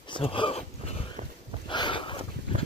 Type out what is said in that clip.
So,